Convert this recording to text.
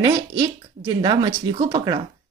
एक जिंदा मछली को पकड़ा।